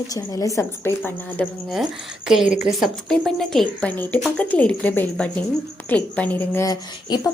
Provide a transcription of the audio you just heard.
சேனலை சப்ஸ்கிரைப் பண்ணாதவங்க கீழே இருக்கிற சப்ஸ்கிரைப் பண்ண கிளிக் பண்ணிவிட்டு பக்கத்தில் இருக்கிற பெல் பட்டனையும் கிளிக் பண்ணிடுங்க. இப்போ.